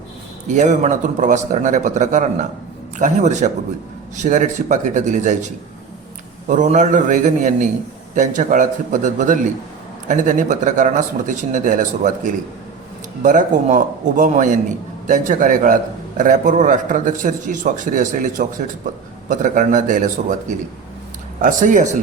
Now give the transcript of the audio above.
या विमानातून प्रवास करणाऱ्या पत्रकारांना काही वर्षापूर्वी सिगारेटची पाकिटं दिली जायची. रोनाल्ड रेगन यांनी त्यांच्या काळात ही पद्धत बदलली आणि त्यांनी पत्रकारांना स्मृतिचिन्ह द्यायला सुरुवात केली. बराक ओबामा यांनी त्यांच्या कार्यकाळात रॅपरवर राष्ट्राध्यक्षाची स्वाक्षरी असलेले चॉकलेट्स पत्रकारांना द्यायला सुरुवात केली. असंही असलं.